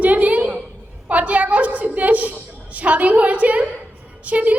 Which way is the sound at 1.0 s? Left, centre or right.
Right.